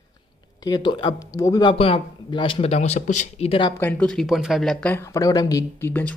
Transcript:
ठीक है। तो अब वो भी आपको यहाँ लास्ट में बताऊंगा सब कुछ। इधर आपका AnTuTu 3.5 lakh का है। फटाफट हम गीकबेंच।